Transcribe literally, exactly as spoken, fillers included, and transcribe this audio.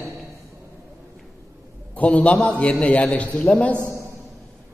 Konulamaz, yerine yerleştirilemez.